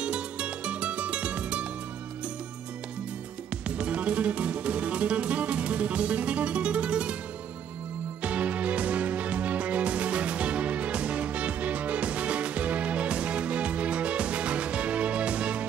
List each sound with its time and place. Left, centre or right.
0.0 s music: right
3.6 s music: right
8.2 s music: right